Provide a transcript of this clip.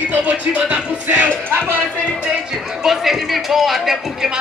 Então vou te mandar pro céu. Agora cê entende, você rima bom, até porque.